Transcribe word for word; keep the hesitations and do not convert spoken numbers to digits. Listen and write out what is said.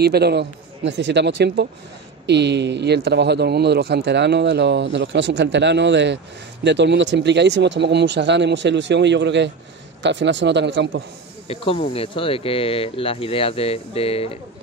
Pero necesitamos tiempo y, y el trabajo de todo el mundo, de los canteranos, de los, de los que no son canteranos, de, de todo el mundo está implicadísimo, estamos con muchas ganas y mucha ilusión y yo creo que, que al final se nota en el campo. ¿Es común esto de que las ideas de, de,